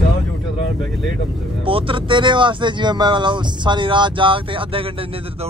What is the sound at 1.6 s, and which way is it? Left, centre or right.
Speech, right.